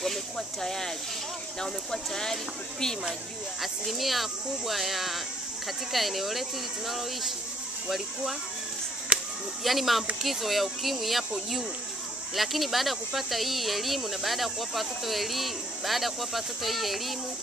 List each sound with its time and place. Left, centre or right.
0.0 s speech: centre
3.6 s speech: centre
9.1 s chop: right
9.6 s speech: centre